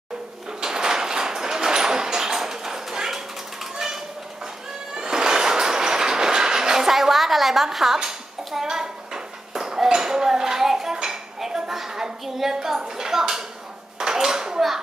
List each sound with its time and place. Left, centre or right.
0.5 s sliding door: centre
3.7 s a sound: centre
4.9 s train: centre
8.6 s dishes: centre
11.3 s a sound: centre
13.9 s dishes: centre